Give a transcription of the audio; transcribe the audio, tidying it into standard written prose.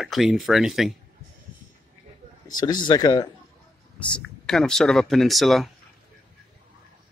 Clean for anything. So this is like a kind of sort of a peninsula.